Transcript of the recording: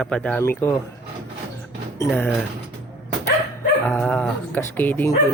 Padami ko na cascading.